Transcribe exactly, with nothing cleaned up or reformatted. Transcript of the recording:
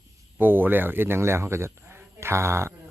โปแล้วเอ็ดหยังแล้วเราก็จะทา